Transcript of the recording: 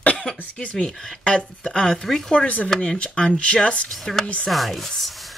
Excuse me, at 3/4 of an inch on just 3 sides.